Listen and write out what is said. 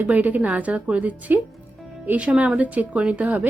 একবার এটাকে নাড়াচাড়া করে দিচ্ছি। এই সময় আমাদের চেক করে নিতে হবে।